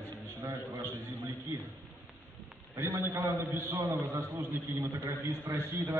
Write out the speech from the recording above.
Начинают ваши земляки. Римма Николаевна Бессонова, заслуженный кинематографист России.